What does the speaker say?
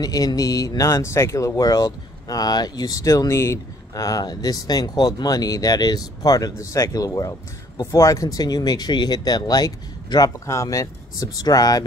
In the non-secular world, you still need this thing called money that is part of the secular world. Before I continue, make sure you hit that like, drop a comment, subscribe.